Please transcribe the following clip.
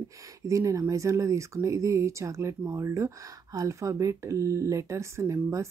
ఇది నేను అమెజాన్లో తీసుకున్న. ఇది chocolate mould, alphabet, letters, numbers.